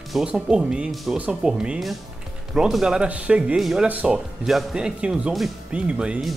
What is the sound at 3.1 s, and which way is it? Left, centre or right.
Speech, right.